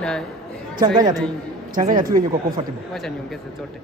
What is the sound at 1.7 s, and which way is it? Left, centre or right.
Speech, right.